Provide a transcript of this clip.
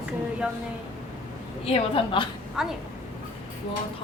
그 연애. 이해 못한다. 아니. 와.